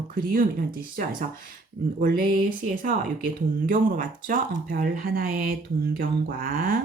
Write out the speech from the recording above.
그리움 이런 뜻이죠. 그래서 원래 시에서 이게 동경으로 맞죠? 별 하나의 동경과.